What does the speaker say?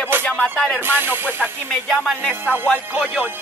Voy a matar, hermano, pues aquí me llaman Nezahualcóyotl.